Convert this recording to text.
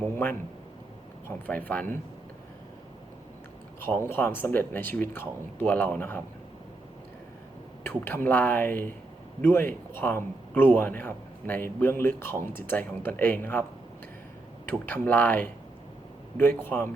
มุ่งมั่น ความใฝ่ฝัน ของความสำเร็จในชีวิตของตัวเรานะครับ ถูกทำลายด้วยความกลัวนะครับ ในเบื้องลึกของจิตใจของตนเองนะครับ ถูกทำลายด้วยความ